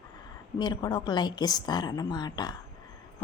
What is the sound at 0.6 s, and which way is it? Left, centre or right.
A woman's voice, centre.